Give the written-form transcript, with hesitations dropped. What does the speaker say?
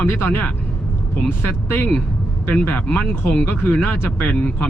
ความที่ตอนเนี้ย ผม setting เป็นแบบมั่นคงก็คือน่าจะเป็นความ